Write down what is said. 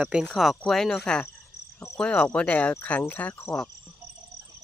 เป็นคอกควายเนาะค่ะ เอาควายออกบ่ได้ เอาขังคาคอก